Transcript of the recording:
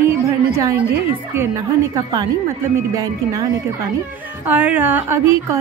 भरने जाएंगे इसके नहाने का पानी, मतलब मेरी बहन की नहाने का पानी। और अभी।